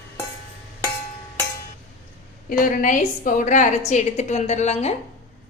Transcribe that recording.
இது ஒரு நைஸ் பவுடராக அரைச்சி எடுத்துகிட்டு வந்துடலாங்க.